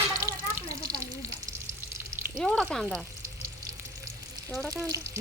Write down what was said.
एवढा कांदा, एवढा कांदा.